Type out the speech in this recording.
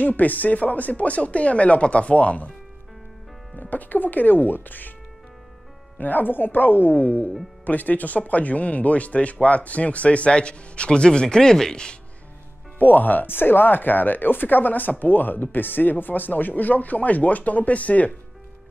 Tinha o PC e falava assim: pô, se eu tenho a melhor plataforma, para que que eu vou querer outros? Né? Ah, vou comprar o PlayStation só por causa de 1, 2, 3, 4, 5, 6, 7 exclusivos incríveis? Porra, sei lá, cara, eu ficava nessa porra do PC, eu falava assim: não, os jogos que eu mais gosto estão no PC.